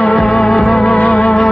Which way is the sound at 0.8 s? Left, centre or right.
Left.